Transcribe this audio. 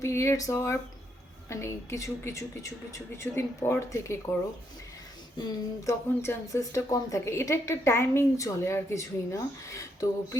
Periods হওয়ার মানে কিছু কিছু কিছু কিছু কিছুদিন পর থেকে করো, তখন চান্সেসটা কম থাকে। এটা একটা টাইমিং চলে, আর কিছুই না। তো।